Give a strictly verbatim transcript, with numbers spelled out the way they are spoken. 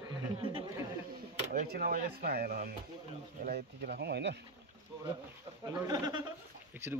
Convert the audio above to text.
अब एकछिन अब यसमा हेरौँ हामी, यसलाई यतिकै राखौँ होइन। एकछिन।